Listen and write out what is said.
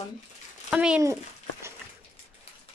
I mean,